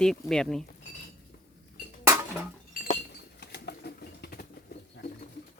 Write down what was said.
ติกแบบนี้